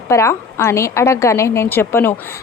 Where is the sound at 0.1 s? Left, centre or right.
Centre.